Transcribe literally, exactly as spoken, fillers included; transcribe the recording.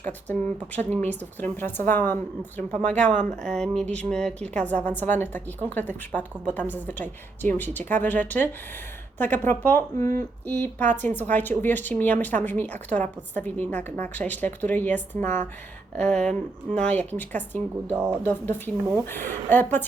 W tym poprzednim miejscu, w którym pracowałam, w którym pomagałam, e, mieliśmy kilka zaawansowanych takich konkretnych przypadków, bo tam zazwyczaj dzieją się ciekawe rzeczy. Tak a propos, mm, i pacjent, słuchajcie, uwierzcie mi, ja myślałam, że mi aktora podstawili na, na krześle, który jest na, na jakimś castingu do, do, do filmu. Pacjent